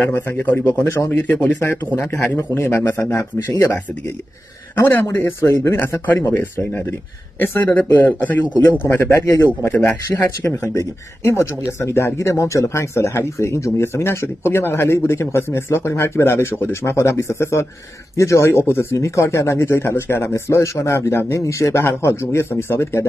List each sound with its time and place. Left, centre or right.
0.1 s a man's voice: left
2.0 s speech: left
6.0 s a man's voice: left
8.8 s speech: left